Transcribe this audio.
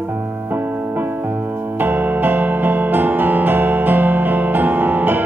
(no speech)